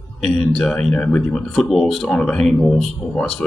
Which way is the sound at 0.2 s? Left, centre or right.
Centre.